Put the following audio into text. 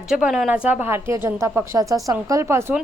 राज्य बनवण्याचा भारतीय जनता पक्षाचा संकल्प असून.